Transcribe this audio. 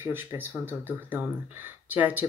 Fiul și pe Sfântul Duh Domnul, ceea ce